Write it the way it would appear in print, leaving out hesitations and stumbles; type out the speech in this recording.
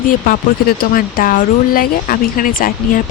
দিয়ে পাঁপড় খেতে তো আমার দারুণ লাগে। আমি এখানে চাটনি আর